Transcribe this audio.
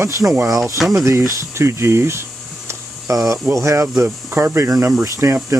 Once in a while, some of these 2Gs will have the carburetor number stamped in.